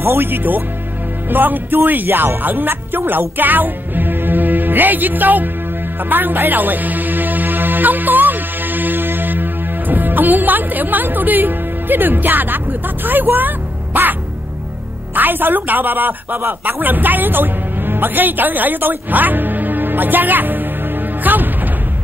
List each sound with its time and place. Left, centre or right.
0.0 s speech: right
6.0 s music: right
15.1 s speech: right